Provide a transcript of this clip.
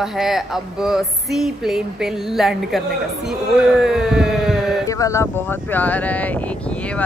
है अब सी प्लेन पे लैंड करने का। सी ये वाला बहुत प्यारा है, एक ये वाला।